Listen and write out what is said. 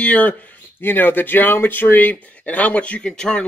Here, you know, the geometry and how much you can turn.